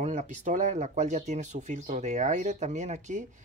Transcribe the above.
La pistola, la cual ya tiene su filtro de aire también aquí.